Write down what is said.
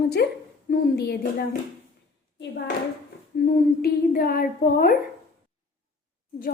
চামচের নুন দিয়ে দিলাম। এবার নুনটি দেওয়ার পর।